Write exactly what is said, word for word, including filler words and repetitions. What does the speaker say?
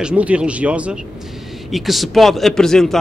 Multirreligiosas e que se pode apresentar.